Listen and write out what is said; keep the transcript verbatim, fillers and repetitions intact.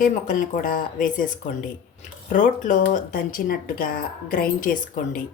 ముక్కల్ని కూడా వేసేసుకోండి. రోట్లో దంచినట్టుగా గ్రైండ్ చేసుకోండి.